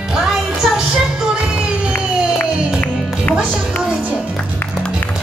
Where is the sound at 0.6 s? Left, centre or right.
Centre.